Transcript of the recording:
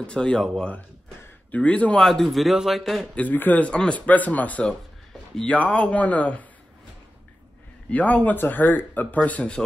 Tell y'all why. The reason why I do videos like that is because I'm expressing myself. Y'all want to hurt a person so